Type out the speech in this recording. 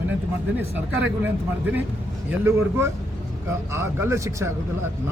ವಿನಂತಿ ಮಾಡ್ತೀನಿ, ಸರ್ಕಾರಕ್ಕೆ ವಿನಂತಿ ಮಾಡ್ತೀನಿ, ಎಲ್ಲಿವರೆಗೂ ಆ ಗಲ್ಲು ಶಿಕ್ಷೆ ಆಗೋದಿಲ್ಲ.